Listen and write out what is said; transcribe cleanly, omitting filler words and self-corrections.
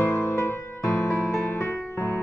(no speech)